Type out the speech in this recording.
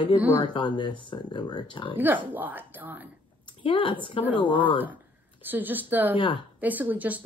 I did work on this a number of times. You got a lot done. Yeah, it's coming along. So just the, basically just